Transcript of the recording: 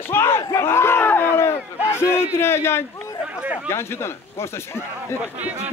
Σούτ, ρε, Γιάννη. Γιάννης ήτανε. Κώστας.